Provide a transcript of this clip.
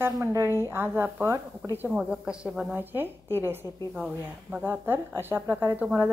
नमस्कार मंडळी, आज आपण उकडीचे मोदक कसे बनवायचे ती रेसिपी पाहूया. बघा, तर अशा प्रकारे तुम्हाला.